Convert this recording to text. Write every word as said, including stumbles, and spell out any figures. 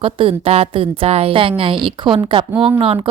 ก็ตื่นตาตื่นใจ แต่ไงอีกคนกลับง่วงนอน